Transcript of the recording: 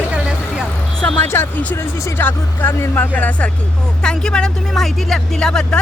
करण्यासाठी आलो. समाजात इन्शुरन्सविषयी जागरूकता निर्माण करण्यासारखी. हो. Thank you madam, तुम्ही माहिती दिल्याबद्दल.